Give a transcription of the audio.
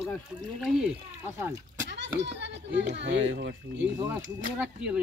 শুকনো রাখিয়ে হাসান, এই ফোকা শুকনো রাখতে হবে।